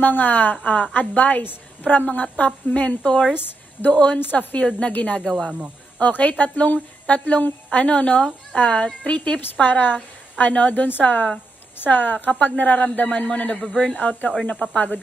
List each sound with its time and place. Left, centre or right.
0.0 s a woman's voice: left
3.0 s a woman's voice: left
3.3 s speech: left
3.9 s a woman's voice: left
4.2 s a woman's voice: left
4.6 s a woman's voice: left
5.9 s a woman's voice: left
9.7 s a woman's voice: left
13.5 s a woman's voice: left
13.9 s a woman's voice: left
14.4 s a woman's voice: left